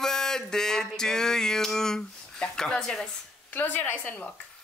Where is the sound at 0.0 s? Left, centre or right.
Centre.